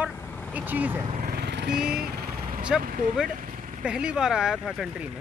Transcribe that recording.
और एक चीज़ है कि जब कोविड पहली बार आया था कंट्री में।